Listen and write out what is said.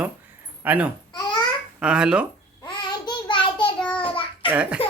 Anu. Hello.